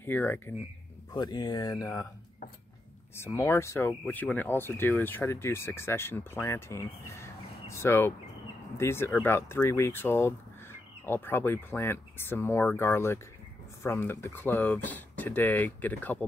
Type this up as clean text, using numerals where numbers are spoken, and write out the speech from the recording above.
Here I can put in some more. So what you want to also do is try to do succession planting. So these are about 3 weeks old. I'll probably plant some more garlic from the cloves today, get a couple